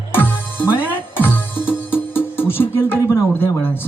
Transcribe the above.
मळ्यात उशीर केलं तरी पण आवडते बाळा.